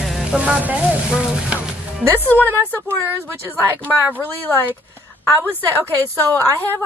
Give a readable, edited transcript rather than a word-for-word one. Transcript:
But my bag broke. This is one of my supporters, which is like my really like, I would say, okay, so I have